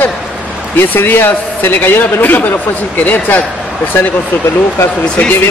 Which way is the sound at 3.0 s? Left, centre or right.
Left.